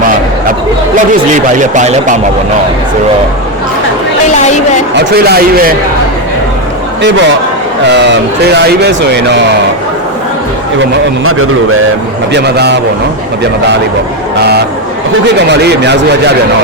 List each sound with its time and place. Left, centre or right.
1.5 s speech: right
4.9 s speech: right
7.9 s speech: right
11.2 s a man's voice: right
12.3 s speech: right
15.4 s speech: right